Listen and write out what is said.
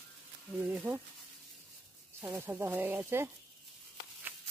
এই দেখুন সাদা সাদা হয়ে গেছে।